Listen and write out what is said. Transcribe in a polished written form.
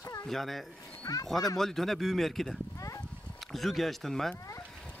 Yani Xwedê malî done bi wî mêrkî de. Zû geştin me.